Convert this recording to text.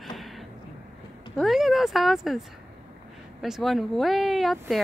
Look at those houses. There's one way up there.